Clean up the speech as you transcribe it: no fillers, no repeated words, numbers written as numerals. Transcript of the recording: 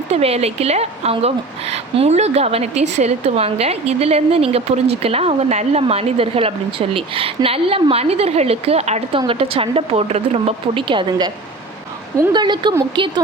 வேலைக்குல அவங்க முழு கவனத்தையும் செலுத்துவாங்க. இதுலேருந்து நீங்கள் புரிஞ்சுக்கலாம் அவங்க நல்ல மனிதர்கள் அப்படின்னு சொல்லி. நல்ல மனிதர்களுக்கு அடுத்தவங்ககிட்ட சண்டை போடுறது ரொம்ப பிடிக்காதுங்க. உங்களுக்கு முக்கியத்துவம்.